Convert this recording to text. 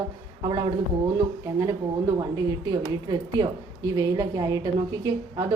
അവൾ അവിടുന്ന് പോന്നു, എങ്ങനെ പോന്നു, വണ്ടി കിട്ടിയോ, വീട്ടിലെത്തിയോ, ഈ വെയിലൊക്കെ ആയിട്ട് നോക്കിക്കേ. അത്.